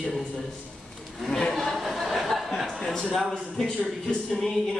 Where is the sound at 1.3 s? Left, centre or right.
Centre.